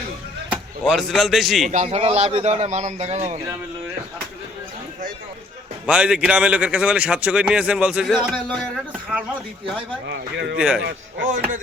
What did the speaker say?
Original দেশি। গামছাটা লাভই দাও না, মানান দেখা যাবে না। ভাই, যে গ্রামের লোকের কাছে বলে 700 করে নিয়েছেন বলছে যে। গ্রামের লোকের একটু ছাড় মাড় দিতে হয় ভাই। দিতে হয়।